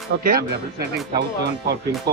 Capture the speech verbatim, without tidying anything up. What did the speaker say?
Okay. I'm representing South Zone for Pimco.